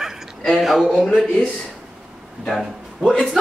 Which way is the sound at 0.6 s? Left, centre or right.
Centre.